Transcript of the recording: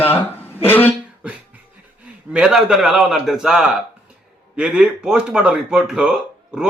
ఏది మేధావితనం ఎలా ఉందంటే తెలుసా? ఏది పోస్ట్ మార్టం రిపోర్ట్లో.